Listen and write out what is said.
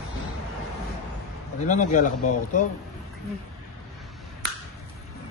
אני לא נוגע לך בעור, טוב?